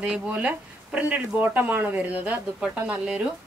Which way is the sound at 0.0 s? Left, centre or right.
Centre.